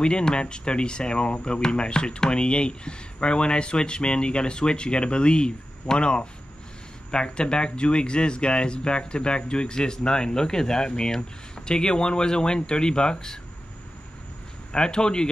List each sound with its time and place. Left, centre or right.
0.0 s speech: left
14.7 s speech: left